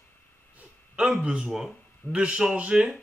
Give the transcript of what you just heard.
Un besoin de changer.